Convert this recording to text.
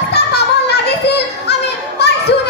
পাব লাগিছিল আমি পাইছো।